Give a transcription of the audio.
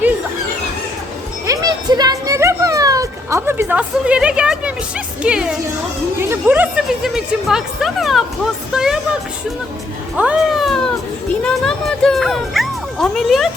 Emir, trenlere bak. Abla, biz asıl yere gelmemişiz ki. Yani burası bizim için, baksana. Pastaya bak şunu. Aa, inanamadım. Ameliyat.